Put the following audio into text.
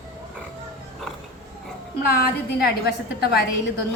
നമ്മൾ ആദ്യം ഇതിന്റെ അടിവശത്തിട്ട വരയിൽ ഇതൊന്ന്